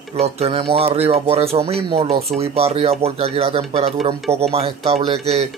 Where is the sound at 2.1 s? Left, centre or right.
Right.